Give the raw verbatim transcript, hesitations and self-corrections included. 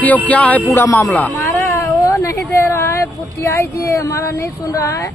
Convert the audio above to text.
क्या है पूरा मामला? हमारा वो नहीं दे रहा है, टी I जी हमारा नहीं सुन रहा है।